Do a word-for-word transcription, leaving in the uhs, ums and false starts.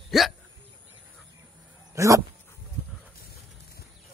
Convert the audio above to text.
Yeah. Leg up.